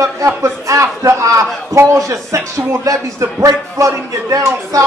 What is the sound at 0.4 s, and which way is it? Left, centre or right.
A woman's voice, right.